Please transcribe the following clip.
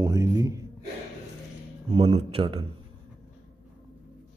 मोहिनी मन उच्चाटन।